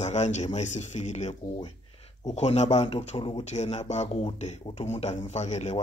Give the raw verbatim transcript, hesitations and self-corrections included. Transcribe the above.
Kanje mayisifikile kuwe. Kukhona abantu okuthola ukuthi yena bakude, uthi umuntu angimfakele.